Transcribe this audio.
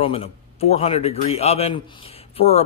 Them in a 400-degree oven for